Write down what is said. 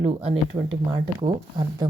అనేటువంటి మాటకు అర్థం.